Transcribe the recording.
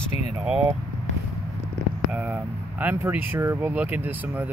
At all. I'm pretty sure we'll look into some other.